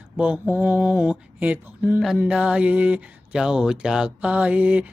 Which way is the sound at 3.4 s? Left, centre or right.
Centre.